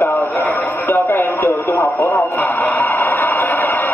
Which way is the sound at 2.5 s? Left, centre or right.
Left.